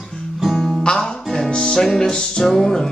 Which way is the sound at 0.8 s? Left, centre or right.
Centre.